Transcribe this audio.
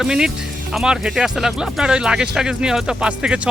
Minute আমার হেঁটে আসতে লাগলো। আপনার ওই লাগেজ টাগেজ নিয়ে হয়তো 5 থেকে 6।